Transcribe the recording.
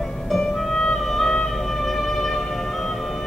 (no speech)